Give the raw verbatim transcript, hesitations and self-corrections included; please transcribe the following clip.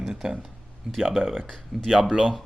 Ten diabełek. Diablo.